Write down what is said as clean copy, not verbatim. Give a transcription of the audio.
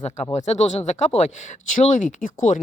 Закапувати. Це должен закапувати чоловік і корні.